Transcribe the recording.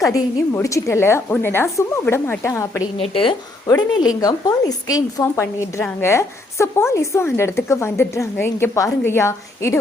கதையை நீ முடிச்சிட்டல, உன்னை நான் சும்மா விட மாட்டேன் அப்படின்னுட்டு உடனே லிங்கம் போலீஸ்க்கு இன்ஃபார்ம் பண்ணிடுறாங்க. ஸோ போலீஸும் அந்த இடத்துக்கு வந்துடுறாங்க. இங்கே பாருங்கய்யா, இது